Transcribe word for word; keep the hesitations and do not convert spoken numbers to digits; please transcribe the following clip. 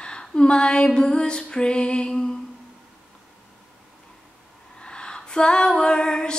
My blue spring. Flowers.